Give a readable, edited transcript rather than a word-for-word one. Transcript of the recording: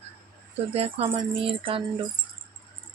তো দেখো আমার মেয়ের কাণ্ড।